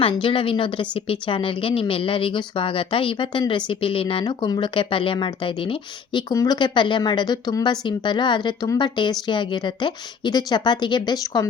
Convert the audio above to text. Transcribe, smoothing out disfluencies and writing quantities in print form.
Manjula Vinod recipe ಚಾನೆಲ್ಗೆ ನಿಮ್ಮೆಲ್ಲರಿಗೂ ಸ್ವಾಗತ. ಇವತ್ತಿನ ರೆಸಿಪಿಲಿ ನಾನು ಕುಂಬಳಕಾಯಿ ಪಲ್ಯ ಮಾಡ್ತಾಯಿದ್ದೀನಿ. ಈ ಕುಂಬಳಕಾಯಿ ಪಲ್ಯ ಮಾಡೋದು ತುಂಬ ಸಿಂಪಲು, ಆದರೆ ತುಂಬ ಟೇಸ್ಟಿಯಾಗಿರುತ್ತೆ. ಇದು ಚಪಾತಿಗೆ ಬೆಸ್ಟ್.